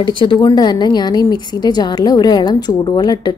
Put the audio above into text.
അടിച്ചതുകൊണ്ട് തന്നെ ഞാൻ ഈ മിക്സിന്റെ ജാറിൽ ഒരു ഇളം ചൂടുവെള്ളം ഇട്ടിട്ട്.